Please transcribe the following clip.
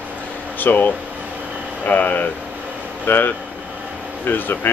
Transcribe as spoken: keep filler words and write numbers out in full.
So uh, that is the